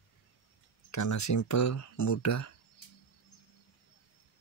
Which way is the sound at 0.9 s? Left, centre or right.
Left.